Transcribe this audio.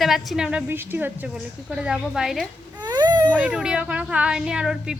পারছি না আমরা, বৃষ্টি হচ্ছে বলে কি করে যাব বাইরে। মুড়ি টুড়ি এখনো খাওয়া হয়নি, আর ওর।